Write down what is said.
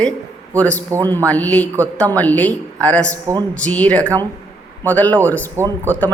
ஒரு ஸ்பூன் மல்லி கொத்தமல்லி, அரை ஸ்பூன் ஜீரகம். முதல்ல ஒரு ஸ்பூன் கொத்தமல்லி.